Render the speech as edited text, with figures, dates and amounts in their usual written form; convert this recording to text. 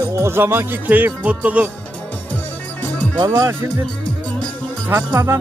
O zamanki keyif, mutluluk. Vallahi şimdi tatmadan.